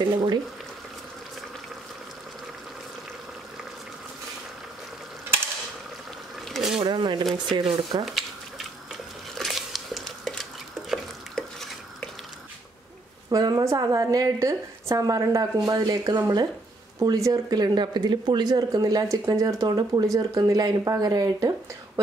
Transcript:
പൊടി കൂടെ നന്നായിട്ട് മിക്സ് ചെയ്ത് കൊടുക്കുക. അപ്പോൾ നമ്മൾ സാധാരണയായിട്ട് സാമ്പാർ ഉണ്ടാക്കുമ്പോൾ അതിലേക്ക് നമ്മൾ പുളി ചേർക്കലുണ്ട്. അപ്പോൾ ഇതിൽ പുളി ചേർക്കുന്നില്ല, ചിക്കൻ ചേർത്തോണ്ട് പുളി ചേർക്കുന്നില്ല. അതിന് പകരമായിട്ട്